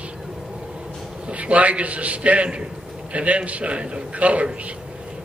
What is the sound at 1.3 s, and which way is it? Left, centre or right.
A man's voice, right.